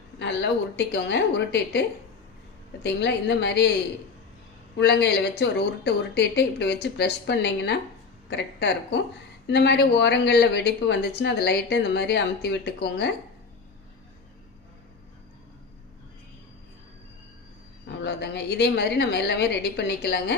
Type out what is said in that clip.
நல்லா உருட்டிக்கோங்க. உருட்டிட்டு பார்த்தீங்களா, இந்த மாதிரி உள்ளங்கையில் வச்சு ஒரு உருட்டு உருட்டிட்டு இப்படி வச்சு ப்ரெஷ் பண்ணிங்கன்னா கரெக்டாக இருக்கும். இந்த மாதிரி ஓரங்களில் வெடிப்பு வந்துச்சுன்னா அதை லைட்டாக இந்த மாதிரி அமுத்தி விட்டுக்கோங்க. அவ்வளோதாங்க. இதே மாதிரி நம்ம எல்லாமே ரெடி பண்ணிக்கலாங்க.